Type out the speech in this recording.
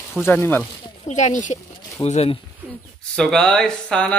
फुजानि माल। फुजानिसो। फुजानि। स' गाइस, साना।